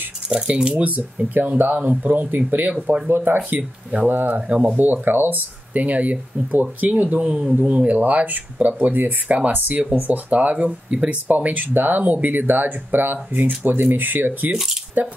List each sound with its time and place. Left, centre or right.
0.3 s speech: centre
4.1 s speech: right
4.4 s speech: right
4.7 s speech: right
7.2 s speech: right